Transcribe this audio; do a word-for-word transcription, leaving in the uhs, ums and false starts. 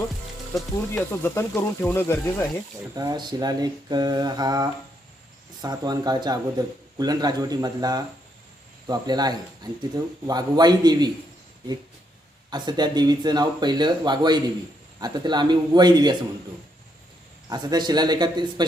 तत्पूर्वी याचं जतन करून ठेवणं गरजेचं आहे. आता शिलालेख अ, हा सातवाहन काळाच्या अगोदर कुलन राजवटीमधला तो आपल्याला आहे आणि तिथं वाघवाई देवी एक असं त्या देवीचं नाव पहिलं वाघवाई देवी, आता त्याला आम्ही उगवाई देवी असं म्हणतो, असं त्या शिलालेखात ते स्पष्ट.